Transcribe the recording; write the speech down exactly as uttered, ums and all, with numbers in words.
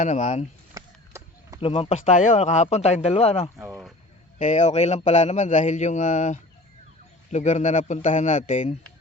Naman, lumampas tayo kahapon tayong dalawa, no? Oo. Eh okay lang pala naman dahil yung ah, lugar na napuntahan natin.